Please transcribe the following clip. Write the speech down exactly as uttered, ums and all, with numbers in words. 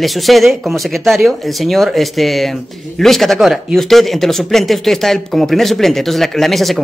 Le sucede como secretario el señor este, Luis Catacora, y usted, entre los suplentes, usted está el, como primer suplente, entonces la, la mesa se